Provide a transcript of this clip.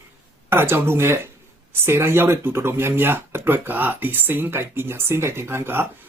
အဲဒါကြောင့်လူငယ်10တန်းရောက်တဲ့သူတော်တော်များများအတွက်ကဒီစာရင်းကိုင်ပညာစာရင်းကိုင်သင်တန်းက